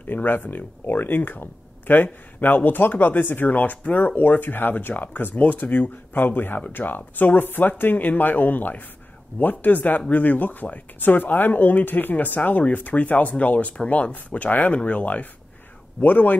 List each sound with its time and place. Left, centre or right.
0.0 s speech: left